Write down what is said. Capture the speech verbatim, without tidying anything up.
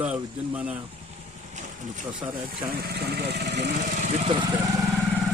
ವಿದ್ಯುನ್ಮಾನ ಒಂದು ಪ್ರಸಾರ, ಕ್ಷಣ ಕ್ಷಣದ ಸುದ್ದಿಯನ್ನು ಬಿತ್ತರಿಸ್ತಾ ಇರ್ತಾರೆ.